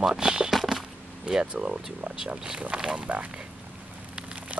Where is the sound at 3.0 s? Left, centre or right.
Right.